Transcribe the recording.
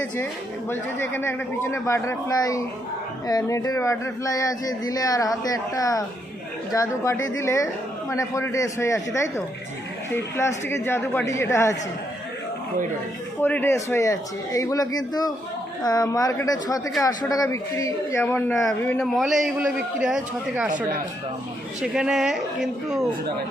বলছে যে এখানে একটা পিছনে বাটারফ্লাই, নেটের বাটারফ্লাই আছে, দিলে আর হাতে একটা জাদু কাঠি দিলে মানে পরি ড্রেস হয়ে যাচ্ছে, তাই তো? সেই প্লাস্টিকের জাদু কাঠি যেটা আছে, পরি ড্রেস হয়ে যাচ্ছে। এইগুলো কিন্তু মার্কেটে 600 থেকে 800 টাকা বিক্রি, যেমন বিভিন্ন মলে এইগুলো বিক্রি হয় 600 থেকে 800 টাকা, সেখানে কিন্তু।